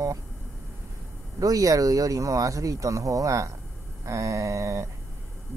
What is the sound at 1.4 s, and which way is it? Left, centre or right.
Speech, right.